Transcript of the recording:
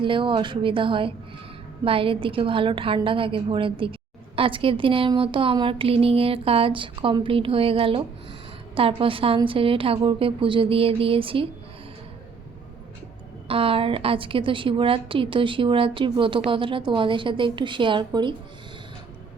অসুবিধা হয়, বাইরের দিকে ভালো ঠান্ডা থাকে ভোরের দিকে। আজকের দিনের মতো আমার ক্লিনিংয়ের কাজ কমপ্লিট হয়ে গেল। তারপর স্নান সেরে ঠাকুরকে পুজো দিয়ে দিয়েছি। আর আজকে তো শিবরাত্রি, তো শিবরাত্রির ব্রত কথাটা তোমাদের সাথে একটু শেয়ার করি।